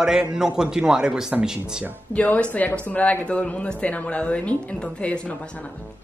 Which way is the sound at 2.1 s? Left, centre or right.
Left.